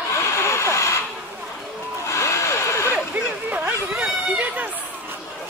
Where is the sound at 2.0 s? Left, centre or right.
Left.